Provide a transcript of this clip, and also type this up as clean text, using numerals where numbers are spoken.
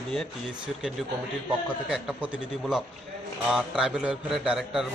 নিয়ে টিএসইউর কেন্দ্রীয় কমিটির পক্ষ থেকে একটা প্রতিনিধিমূলক ট্রাইবাল ওয়েলফেয়ারের ডাইরেক্টর।